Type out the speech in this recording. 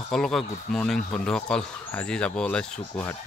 সকলোকে good morning বন্ধুসকল। আজি যাব ওলাইছোঁ গুৱাহাটী।